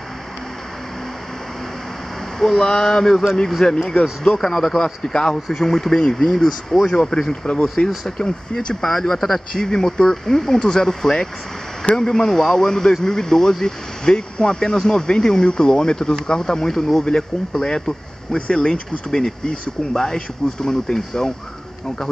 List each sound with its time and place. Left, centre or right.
2.3 s speech: centre
3.6 s speech: left
4.2 s speech: centre
5.5 s speech: centre
8.8 s speech: centre
10.6 s speech: left
17.0 s speech: left